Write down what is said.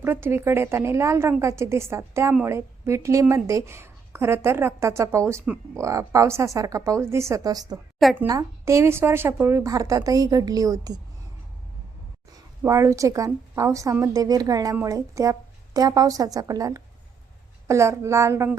पृथ्वीकडे येताना लाल रंगाचे दिसतात. त्यामुळे इटलीमध्ये खरं तर रक्ताचा पाऊस, पावसासारखा पाऊस दिसत असतो. घटना 23 वर्षापूर्वी भारतातही घडली होती. वाळूचे कण पावसामध्ये विरघळल्यामुळे त्या त्या पावसाचा कलर लाल रंग.